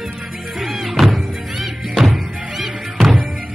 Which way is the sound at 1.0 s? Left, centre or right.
Centre.